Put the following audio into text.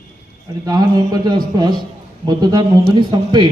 आणि 10 नोव्हेंबरच्या आसपास मतदार नोंदणी संपेल.